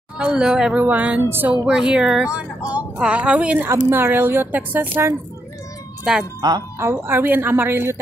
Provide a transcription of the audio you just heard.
Hello everyone. So we're here. Are we in Amarillo, Texas, hon? Dad? Huh? Are we in Amarillo,